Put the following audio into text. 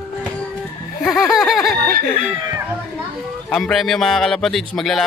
Ang premyo mga kalapatids, maglalaban.